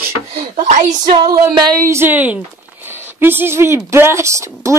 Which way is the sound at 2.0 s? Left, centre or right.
Right.